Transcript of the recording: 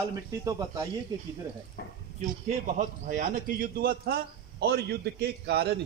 मिट्टी तो बताइए कि किधर है, क्योंकि बहुत भयानक युद्ध हुआ था और युद्ध के कारण।